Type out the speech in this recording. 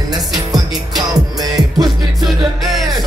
And that's if I get caught, man. Push me to the edge.